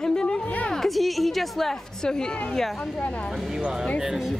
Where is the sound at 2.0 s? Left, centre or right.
Centre.